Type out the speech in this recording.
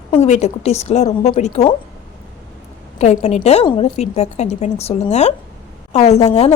உங்கள் வீட்டு குட்டீஸ்க்கெலாம் ரொம்ப பிடிக்கும். ட்ரை பண்ணிவிட்டு உங்களோட ஃபீட்பேக் கண்டிப்பாக எனக்கு சொல்லுங்கள். அவ்வளோதாங்க.